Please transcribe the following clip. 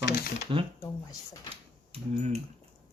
너무 맛있어요.